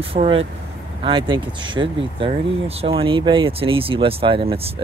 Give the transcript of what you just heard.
For it, I think it should be 30 or so on eBay. It's an easy list item. It's